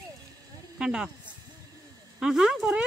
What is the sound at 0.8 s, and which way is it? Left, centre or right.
Speech, centre.